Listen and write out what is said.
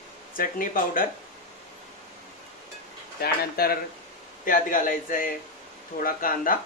चटणी powder, त्यानंतर त्यात घालायचं आहे थोडा कांदा.